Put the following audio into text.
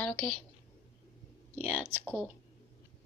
That okay? Yeah, it's cool.